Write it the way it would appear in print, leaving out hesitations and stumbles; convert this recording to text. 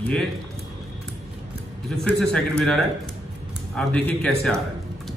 ये इसमें फिर से सेकंड विनर है, आप देखिए कैसे आ रहा है।